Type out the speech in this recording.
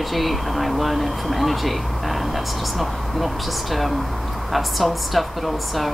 And I learn it from energy, and that's just not just our soul stuff, but also